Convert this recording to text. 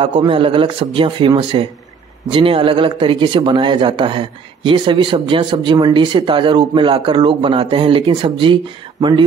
इलाकों में अलग अलग सब्जियां फेमस है, जिन्हें अलग अलग तरीके से बनाया जाता है। ये सभी सब्जियां सब्जी मंडी से ताज़ा रूप में लाकर लोग बनाते हैं, लेकिन सब्जी मंडी।